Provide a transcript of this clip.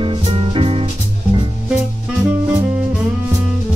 (no speech)